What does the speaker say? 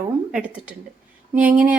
എടുത്തിട്ടുണ്ട്. ഇനി എങ്ങനെയാണ്